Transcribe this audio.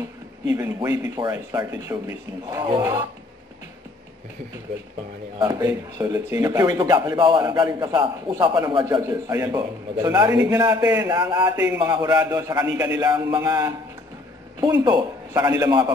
Even way before I started show business. Yun. Gold pa nga ni Alden. Okay, so let's see. Yung cue into gap, halimbawa, nanggaling ka sa usapan ng mga judges. Ayan po. So narinig na natin ang ating mga hurado sa kanilang mga punto sa kanilang mga